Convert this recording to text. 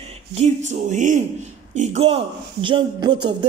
Give to him. E go join both of them.